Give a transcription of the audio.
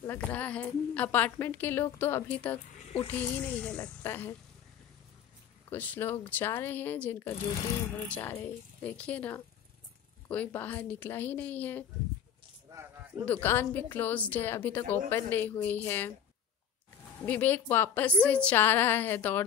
लग रहा है। अपार्टमेंट के लोग तो अभी तक उठे ही नहीं है लगता है। कुछ लोग जा रहे हैं जिनका ड्यूटी है वो जा रहे हैं। देखिए ना, कोई बाहर निकला ही नहीं है। दुकान भी क्लोज्ड है, अभी तक ओपन नहीं हुई है। विवेक वापस से जा रहा है दौड़।